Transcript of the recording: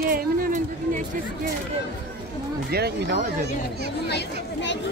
Gerek mi devam edelim?